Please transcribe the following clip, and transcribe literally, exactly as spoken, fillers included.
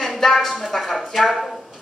Εντάξει με τα χαρτιά του.